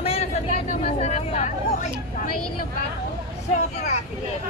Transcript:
Masarap ba? May ilog ba? Sobra.